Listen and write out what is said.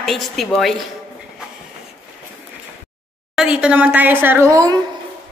HD boy. Dito naman tayo sa room.